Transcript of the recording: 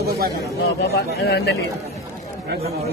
Baba, ano, dali.